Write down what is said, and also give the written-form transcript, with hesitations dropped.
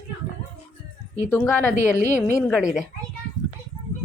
ಈ ತುಂಗಾ ನದಿಯಲ್ಲಿ ಮೀನುಗಳಿದೆ.